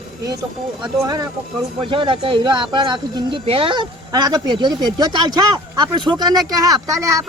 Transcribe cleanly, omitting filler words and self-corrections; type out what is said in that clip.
એ તો આ તો હે ને કોક કરવું પડશે ને કે હીરો આપણા આખી જિંદગી ભેટ અને આ તો પેઢીઓ પેઢીઓ ચાલશે. આપણે છોકરાને કહે હપ્તા લે.